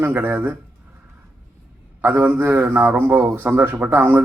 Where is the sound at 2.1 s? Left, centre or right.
Right.